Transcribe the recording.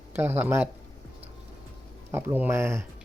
ก็สามารถ ปรับลงมา